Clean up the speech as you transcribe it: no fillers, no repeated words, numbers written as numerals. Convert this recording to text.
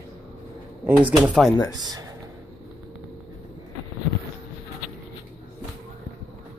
And he's going to find this.